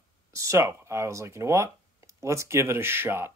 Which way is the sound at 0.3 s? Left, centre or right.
Right.